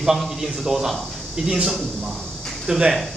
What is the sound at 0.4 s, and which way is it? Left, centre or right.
Speech, centre.